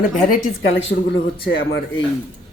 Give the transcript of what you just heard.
মানে ভ্যারাইটিস কালেকশনগুলো হচ্ছে আমার এই।